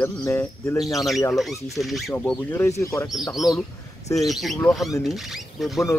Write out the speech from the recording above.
Dem, mais di la ñaanal Yàlla aussi seen mission boobu ñu réussir ko rek, ndax loolu c'est pour loo xam ne nii bonheur.